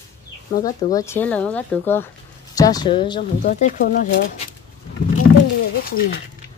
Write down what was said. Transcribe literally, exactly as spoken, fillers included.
Mà cái tụi có chế là mà cái tụi có cha sữa trong có cái khâu nó rồi nó cái lìa cái gì.